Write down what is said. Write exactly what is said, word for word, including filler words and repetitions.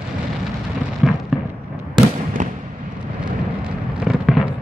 (no speech)